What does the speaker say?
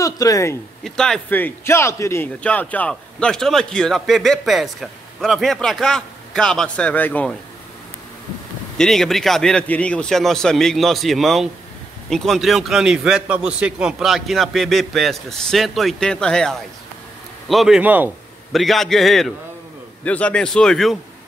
O trem. E tá feito. Tchau, Tiringa. Tchau, tchau. Nós estamos aqui, ó, na PB Pesca. Agora venha pra cá, caba sem vergonha. Tiringa, brincadeira, Tiringa. Você é nosso amigo, nosso irmão. Encontrei um canivete pra você comprar aqui na PB Pesca. R$ 180. Alô, meu irmão. Obrigado, guerreiro. Deus abençoe, viu?